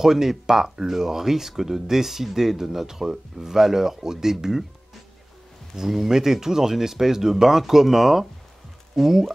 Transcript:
Prenez pas le risque de décider de notre valeur au début. Vous nous mettez tous dans une espèce de bain commun où,